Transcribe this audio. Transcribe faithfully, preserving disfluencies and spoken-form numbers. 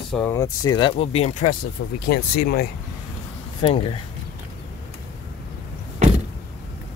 So let's see, that will be impressive if we can't see my finger.